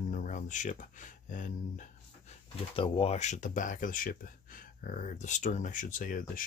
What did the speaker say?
Around the ship and get the wash at the back of the ship, or the stern, I should say, of the ship.